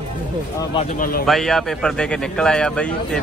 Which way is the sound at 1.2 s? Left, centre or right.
Centre.